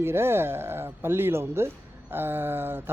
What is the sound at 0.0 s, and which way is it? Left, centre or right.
Speech, right.